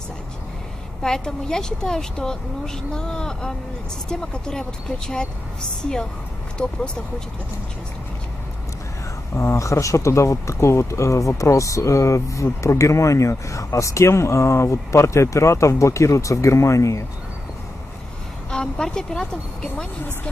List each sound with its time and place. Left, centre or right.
1.0 s speech: centre
9.3 s speech: left
18.5 s a woman's voice: centre